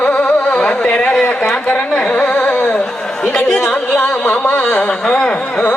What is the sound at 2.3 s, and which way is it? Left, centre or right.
Carnatic music, left.